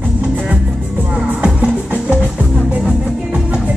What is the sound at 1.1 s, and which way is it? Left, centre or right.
Music, centre.